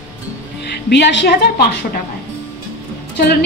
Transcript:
82,500 টাকায়। চলো।